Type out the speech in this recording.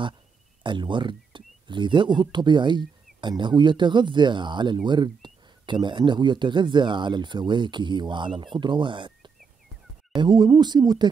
الورد غذاؤه الطبيعي أنه يتغذى على الورد، كما أنه يتغذى على الفواكه وعلى الخضروات. هو موسم.